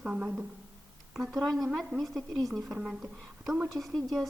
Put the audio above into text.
Меду. Натуральний мед містить різні ферменти, в тому числі.